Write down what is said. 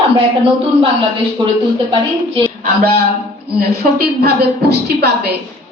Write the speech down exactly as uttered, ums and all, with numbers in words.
আমরা একটা নতুন বাংলাদেশ গড়ে তুলতে পারি, যে আমরা সঠিকভাবে পুষ্টি পাবে।